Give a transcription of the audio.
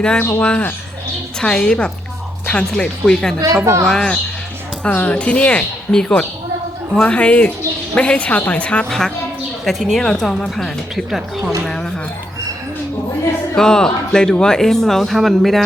ได้เพราะว่า ใช้แบบ translate คุยกันนะเขาบอกว่า ที่เนี่ยมีกฎ ว่าให้ไม่ให้ชาวต่างชาติพัก แต่ทีนี้เราจองมาผ่าน trip.com แล้วนะคะ ก็เลยดูว่าเอ๊ะแล้วถ้ามันไม่ได้